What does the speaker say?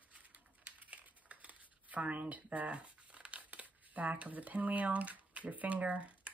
Find the back of the pinwheel, your finger.